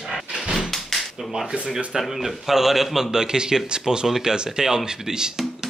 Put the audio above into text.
Dur markasını göstermeyeyim de paralar yatmadı da keşke sponsorluk gelse. Şey almış bir de iş.